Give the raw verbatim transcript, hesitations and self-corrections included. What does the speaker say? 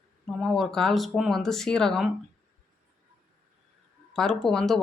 நம்ம ஒரு கால் ஸ்பூன் வந்து சீரகம். பருப்பு வந்து.